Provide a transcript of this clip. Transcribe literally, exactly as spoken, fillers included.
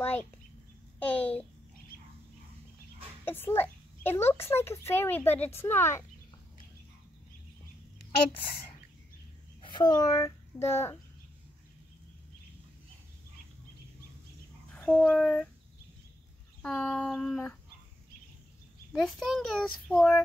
Like a, it's li- it looks like a fairy, but it's not. It's for the, for, um, this thing is for.